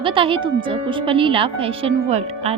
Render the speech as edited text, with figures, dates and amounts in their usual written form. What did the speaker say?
स्वागत आहे तुमचं पुष्पलीला फॅशन वर्ल्ड.